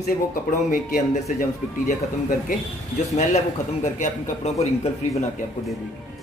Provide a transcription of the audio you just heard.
से वो कपड़ों में के अंदर से जर्म्स बैक्टीरिया खत्म करके जो स्मेल है वो खत्म करके अपने कपड़ों को रिंकल फ्री बना के आपको दे देगी।